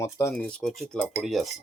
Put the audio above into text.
మొత్తాన్ని తీసుకొచ్చి ఇట్లా పొడి చేస్తాం.